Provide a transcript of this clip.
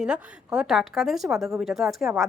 কত টাটকা দেখেছো বাঁধাকপিটা। তো আজকে।